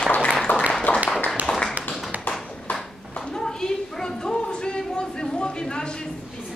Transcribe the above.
Ну і продовжуємо зимові наші співи.